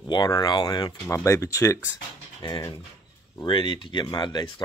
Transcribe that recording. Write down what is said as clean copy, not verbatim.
Watering all in for my baby chicks and ready to get my day started.